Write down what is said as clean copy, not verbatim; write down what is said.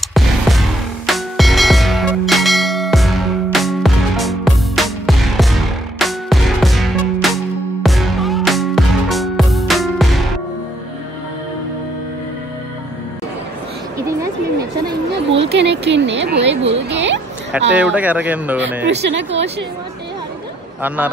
ඉතින් guys, මේ මෙතන ඉන්න බුල් කෙනෙක් ඉන්නේ. ඒ බුල්ගේ ඇටේ උඩ කැරකෙන්න ඕනේ. වෘෂණ කෝෂය වටේ හරිද? අන්න.